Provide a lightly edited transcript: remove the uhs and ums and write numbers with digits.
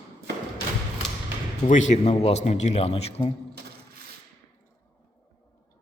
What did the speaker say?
Вихід на власну діляночку.